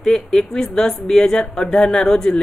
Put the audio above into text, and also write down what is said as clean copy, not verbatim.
તે 21/10/2018ના રોજ.